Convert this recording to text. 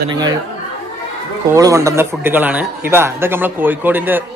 സാധനങ്ങൾ കോള് കൊണ്ടുവന്ന ഫുഡുകളാണ്. ഇതൊക്കെ നമ്മളെ കോഴിക്കോടിന്റെ.